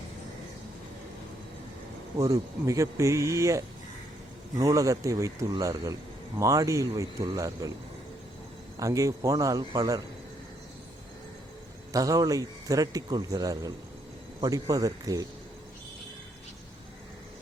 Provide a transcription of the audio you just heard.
ஒரு மிகப்பெரிய நூலகத்தை வைத்துள்ளார்கள். மாடியில் வைத்துள்ளார்கள். அங்கே போனால் பலர் தகவலை திரட்டிக் கொள்கிறார்கள் படிப்பதற்கு.